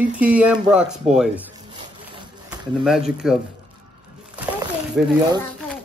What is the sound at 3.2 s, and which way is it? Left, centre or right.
Speech, centre.